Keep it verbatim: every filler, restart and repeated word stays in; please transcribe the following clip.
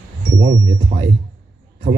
ผมว่าผมจะถอย